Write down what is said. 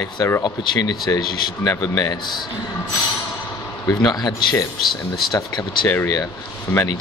There are opportunities you should never miss. We've not had chips in the staff cafeteria for many